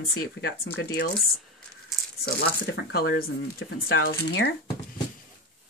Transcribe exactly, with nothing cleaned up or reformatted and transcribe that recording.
And see if we got some good deals. So lots of different colors and different styles in here.